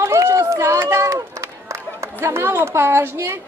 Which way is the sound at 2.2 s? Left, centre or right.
Right.